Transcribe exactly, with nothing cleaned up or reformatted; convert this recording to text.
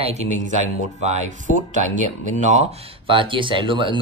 Này thì mình dành một vài phút trải nghiệm với nó và chia sẻ luôn mọi người.